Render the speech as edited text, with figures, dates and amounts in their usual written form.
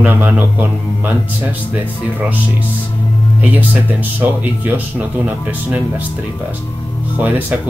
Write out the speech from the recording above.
Una mano con manchas de cirrosis. Ella se tensó y Josh notó una presión en las tripas. Joe.